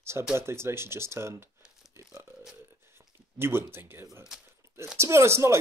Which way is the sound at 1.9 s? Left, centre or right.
Right.